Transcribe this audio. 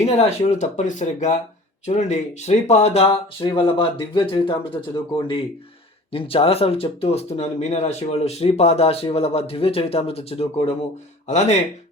మీనరాశి వాళ్ళు తప్పనిసరిగా చూడండి, శ్రీపాద శ్రీవల్లభ దివ్య చరితామృత చదువుకోండి. నేను చాలాసార్లు చెప్తూ వస్తున్నాను, మీనరాశి వాళ్ళు శ్రీపాద శ్రీవల్లభ దివ్య చరితామృత చదువుకోవడము, అలానే.